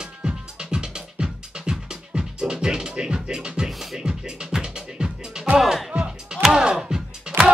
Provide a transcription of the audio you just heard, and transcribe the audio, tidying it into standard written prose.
Oh.